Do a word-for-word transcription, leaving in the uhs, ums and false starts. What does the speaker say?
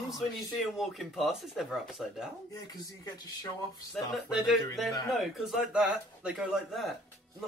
When you see them walking past, it's never upside down. Yeah, because you get to show off stuff when They, no, they do, they're doing that. they No, because like that, they go like that. Not.